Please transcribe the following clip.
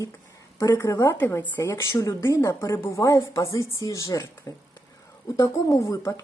Перекриватиметься, якщо людина перебуває в позиції жертви. У такому випадку.